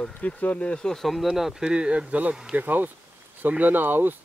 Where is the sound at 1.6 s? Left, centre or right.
Right.